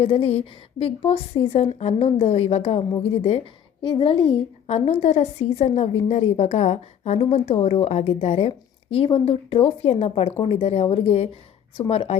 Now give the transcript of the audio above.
ವಿಡಿಯೋದಲ್ಲಿ big boss season 11 ಇವಾಗ ಮುಗಿದಿದೆ. ಇದರಲ್ಲಿ 11ರ ಸೀಸನ್ನ ವಿನ್ನರ್ ಇವಾಗ ಹನುಮಂತು ಅವರು ಆಗಿದ್ದಾರೆ. ಈ ಒಂದು ಟ್ರೋಫಿಯನ್ನು ಪಡ್ಕೊಂಡಿದ್ದಾರೆ. ಅವರಿಗೆ ಸುಮಾರು.